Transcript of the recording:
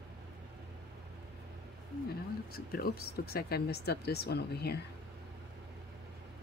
Yeah, looks, but oops, looks like I messed up this one over here.